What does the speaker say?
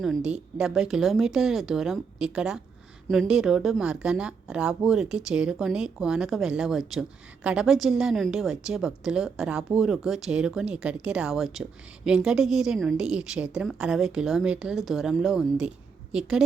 నుండి 70 కిలోమీటర్ల దూరం. ఇక్కడ నుండి రోడ్డు మార్గాన రాపూరుకి చేరుకొని కోనకు వెళ్ళవచ్చు. కడప జిల్లా నుండి వచ్చే భక్తులు రాపూరుకు చేరుకొని ఇక్కడికి రావచ్చు. వెంకటగిరి నుండి ఈ క్షేత్రం 60 కిలోమీటర్ల దూరంలో ఉంది. ఇక్కడ.